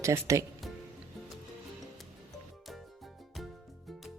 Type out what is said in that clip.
వచ్చేస్తాయి.